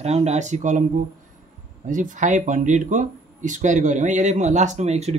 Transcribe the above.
Round RC कलमको भनेपछि 500को square गऱ्यौँ है। यसलाई म लास्टमा एकचोटि।